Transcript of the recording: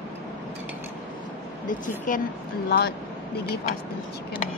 The chicken a lot. They give us the chicken.